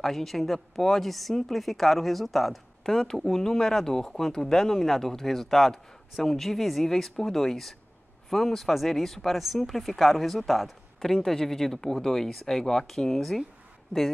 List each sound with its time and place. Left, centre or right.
0.0 s a woman's voice: centre